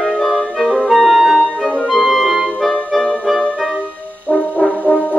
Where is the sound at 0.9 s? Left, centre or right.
Centre.